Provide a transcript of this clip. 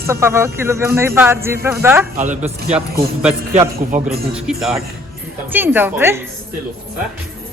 Co Pawełki lubią najbardziej, prawda? Ale bez kwiatków ogrodniczki, tak. Dzień dobry. W swojej stylówce.